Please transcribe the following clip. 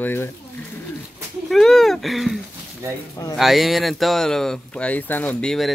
Ahí vienen todos los, ahí están los víveres.